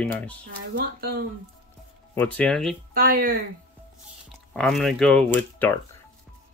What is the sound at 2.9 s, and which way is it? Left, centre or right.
Speech, right.